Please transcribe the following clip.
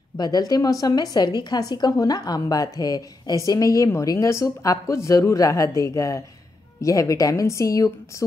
बदलते मौसम में सर्दी खांसी का होना आम बात है। ऐसे में ये मोरिंगा सूप आपको ज़रूर राहत देगा। यह विटामिन सी युक्त सूप।